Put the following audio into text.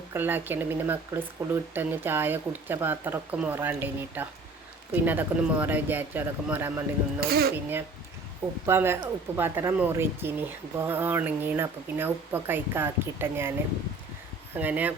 കുക്കറിലാക്കിയാണ്ട് പിന്നെ മക്കൾ സ്കൂൾ വിട്ടെന്ന് ചായ കുടിച്ച പാത്രമൊക്കെ മോറാണ്ടേനി കേട്ടോ. പിന്നെ അതൊക്കെ ഒന്ന് മോറ വിചാരിച്ചു, അതൊക്കെ മോറാൻ വേണ്ടി നിന്നു. പിന്നെ ഉപ്പ് പാത്രം മോറി വെച്ചിനി, അപ്പോൾ ഉണങ്ങിയാണ്. അപ്പോൾ പിന്നെ ഉപ്പൊക്കെ അതിക്കാക്കിയിട്ട ഞാൻ അങ്ങനെ.